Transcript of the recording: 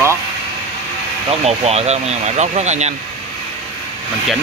Rót một vòi thôi nhưng mà rót rất là nhanh. Mình chỉnh.